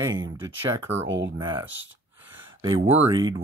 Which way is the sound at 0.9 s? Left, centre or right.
Right.